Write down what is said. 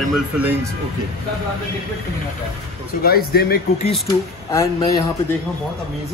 Caramel fillings, okay. So guys, they make cookies too, and मैं यहाँ पे देख रहा हूँ बहुत अमेजिंग।